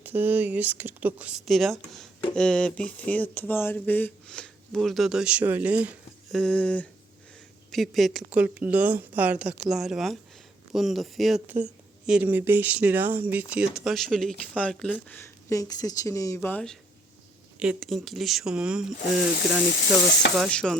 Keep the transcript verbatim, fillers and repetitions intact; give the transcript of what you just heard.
yüz kırk dokuz lira e, bir fiyatı var ve burada da şöyle e, pipetli kulplu bardaklar var. Bunun da fiyatı yirmi beş lira bir fiyatı var. Şöyle iki farklı renk seçeneği var. Evet, English Home'un e, granit tavası var. Şu an.